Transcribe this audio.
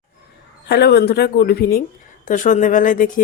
Hello বন্ধুরা, good evening. তো সন্ধেবেলায় দেখি।